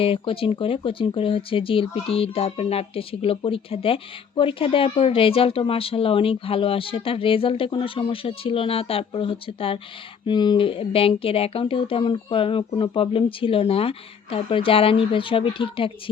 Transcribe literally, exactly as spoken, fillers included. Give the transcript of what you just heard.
Coaching করে coaching করে হচ্ছে জিএলপিটি, তারপর নাট্যে সেগুলো পরীক্ষা দেয়। পরীক্ষা দেওয়ার পর রেজাল্টও মাশাআল্লাহ অনেক ভালো আসে। তার রেজাল্টে কোনো সমস্যা ছিল না। তারপর হচ্ছে তার ব্যাংকের অ্যাকাউন্টেও তেমন কোনো প্রবলেম ছিল না। তারপর যারা নিবে সবই ঠিকঠাক ছিল।